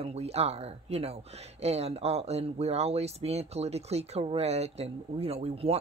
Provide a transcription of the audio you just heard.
We are, you know, and we're always being politically correct, and, you know, we want